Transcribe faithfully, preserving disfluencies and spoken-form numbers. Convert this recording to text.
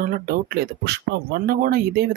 Doubt లేదు. Pushpa one కూడా ఇదే.